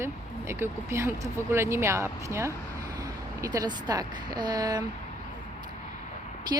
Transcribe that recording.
Jak ją kupiłam, to w ogóle nie miała pnia. I teraz tak.